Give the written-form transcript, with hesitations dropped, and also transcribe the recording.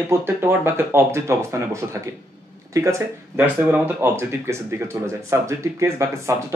প্রত্যেকটা ওয়ার্ড বাক্যের অবজেক্ট অবস্থানে বসে থাকে, ঠিক আছে? দ্যাটস এগুলো আমাদের অবজেক্টিভ কেসের দিকে চলে যায়। সাবজেক্টিভ কেস বাক্যের সাবজেক্ট।